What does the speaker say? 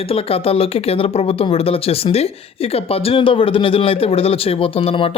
రైతుల ఖాతాల్లోకి కేంద్ర ప్రభుత్వం విడుదల చేసింది. ఇక 18వ విడత నిధులను అయితే విడుదల చేయబోతుందన్నమాట.